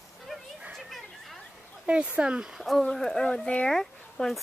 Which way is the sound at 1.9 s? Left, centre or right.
Centre.